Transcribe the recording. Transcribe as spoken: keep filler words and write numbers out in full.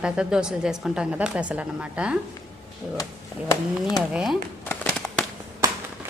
పెసర దోశలు చేసుకుంటాం కదా, పెసలు అన్నమాట. ఇవన్నీ అవే.